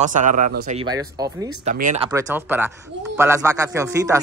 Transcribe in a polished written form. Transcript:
Vamos a agarrarnos ahí varios ovnis. También aprovechamos para las vacacioncitas.